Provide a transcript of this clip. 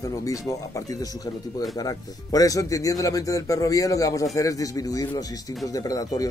Lo mismo a partir de su genotipo del carácter. Por eso, entendiendo la mente del perro bien, lo que vamos a hacer es disminuir los instintos depredatorios.